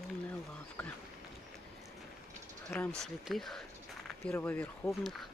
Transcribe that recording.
Полная лавка. Храм святых первоверховных